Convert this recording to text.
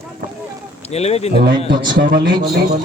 Line touch కావాలి.